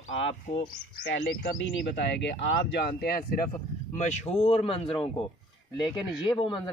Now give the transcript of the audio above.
आपको पहले कभी नहीं बताए गए। आप जानते हैं सिर्फ मशहूर मंज़रों को, लेकिन ये वो मंज़र।